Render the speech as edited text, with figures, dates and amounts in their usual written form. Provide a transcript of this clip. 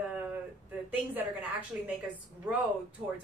things that are going to actually make us grow towards